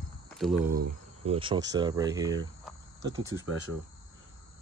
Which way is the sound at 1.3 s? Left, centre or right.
Centre.